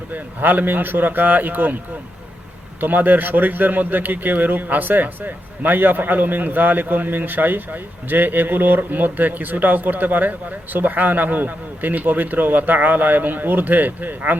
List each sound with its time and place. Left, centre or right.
0.1 s a man's voice: right
2.8 s a man's voice: right